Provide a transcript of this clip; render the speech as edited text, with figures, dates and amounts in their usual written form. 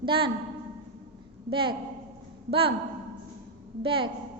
ডান, back, বাম, back.